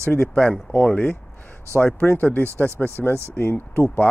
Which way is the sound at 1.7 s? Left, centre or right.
Left.